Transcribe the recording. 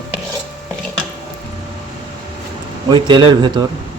ওই তেলের ভেতর।